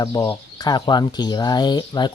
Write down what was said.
บอกค่าความถี่ไว้